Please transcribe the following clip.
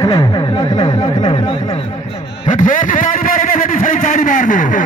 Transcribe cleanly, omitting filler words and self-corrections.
اک زور دی تاڑی مارو، وڈی ساری تاڑی مار دیو۔